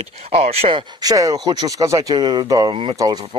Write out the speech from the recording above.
А, ще хочу сказати, да, метал.